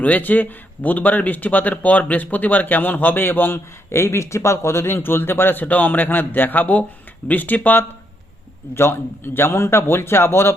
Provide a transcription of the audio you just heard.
রয়েছে। বুধবারের বৃষ্টিপাতের পর বৃহস্পতিবার কেমন হবে এবং এই বৃষ্টিপাত কতদিন চলতে পারে সেটাও আমরা এখানে দেখাবো। বৃষ্টিপাত যেমনটা বলছে আবহাওয়া।